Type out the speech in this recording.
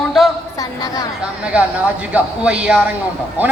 ఉంటాం? సన్నగా. సన్నగా, నాజుగా, వయ్యారంగా ఉంటాం. అవునా?